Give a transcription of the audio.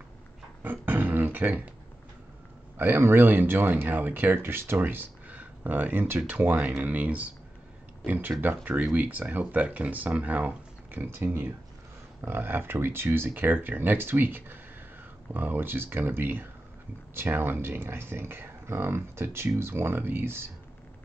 Okay. I am really enjoying how the character stories intertwine in these introductory weeks. I hope that can somehow continue after we choose a character next week, which is going to be challenging, I think, to choose one of these.